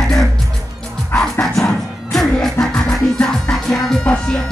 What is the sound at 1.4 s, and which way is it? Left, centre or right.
Music, centre.